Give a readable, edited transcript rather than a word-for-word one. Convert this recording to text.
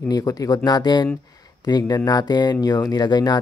Inikot-ikot natin, tinignan natin yung nilagay natin.